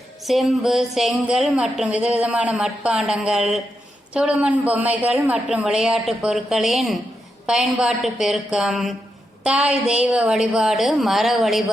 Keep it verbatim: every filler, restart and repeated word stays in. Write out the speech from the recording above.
செம்பு, செங்கல் மற்றும் விதவிதமான மட்பாண்டங்கள், சுடுமண் பொம்மைகள் மற்றும் விளையாட்டுப் பொருட்களின் பயன்பாட்டு பெருக்கம், தாய் தெய்வ வழிபாடு, மர வழிபாடு.